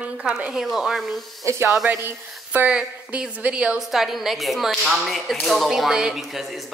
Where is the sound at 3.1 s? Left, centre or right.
Centre.